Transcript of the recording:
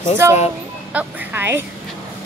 So, oh, hi.